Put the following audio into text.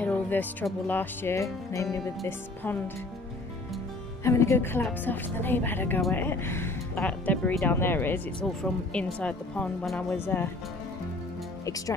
Had all this trouble last year, namely with this pond having a good collapse after the neighbour had a go at it. That debris down there is, it's all from inside the pond when I was extracting.